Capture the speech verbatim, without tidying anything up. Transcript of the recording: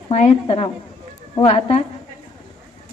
माहेरचं नाव. हो, आता.